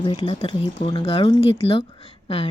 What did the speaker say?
भेटला. तर हे पूर्ण गाळून घेतलं. आणि.